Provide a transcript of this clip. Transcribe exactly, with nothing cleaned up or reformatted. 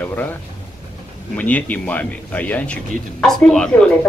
Евро мне и маме, а Янчик едет бесплатно.